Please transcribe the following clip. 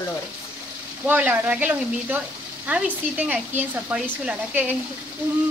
Colores. Wow, la verdad que los invito a visiten aquí en Safari Zoo, la verdad que es un